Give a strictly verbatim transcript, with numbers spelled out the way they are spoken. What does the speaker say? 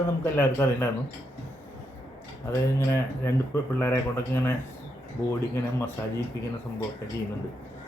നമുക്ക് എല്ലാവർക്കും അറിയില്ലായിരുന്നു. അത് ഇങ്ങനെ രണ്ട് പിള്ളേരെ കൊണ്ടൊക്കെ ഇങ്ങനെ ബോഡി ഇങ്ങനെ മസാജ് ചെയ്യിപ്പിക്കുന്ന സംഭവമൊക്കെ ചെയ്യുന്നുണ്ട്.